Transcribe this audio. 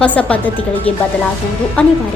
ಹೊಸ ಪದ್ಧತಿಗಳಿಗೆ ಬದಲಾಗುವುದು ಅನಿವಾರ್ಯ.